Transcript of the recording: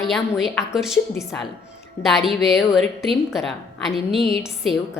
यामुळे आकर्षित दिसाल. दाढी वेळेवर ट्रिम करा आणि नीट सेव करा.